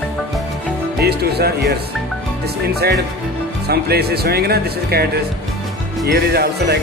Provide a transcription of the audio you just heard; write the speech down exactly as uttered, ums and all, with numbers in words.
These two are ears. This inside some place is showing na, this is cat is ear is also like.